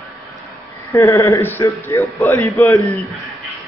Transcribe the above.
So cute, buddy, buddy.